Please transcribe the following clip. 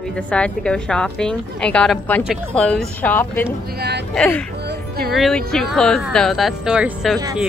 We decided to go shopping and got a bunch of clothes shopping. We got really cute clothes though. That store is so cute.